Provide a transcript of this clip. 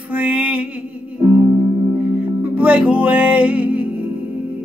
Free, break away.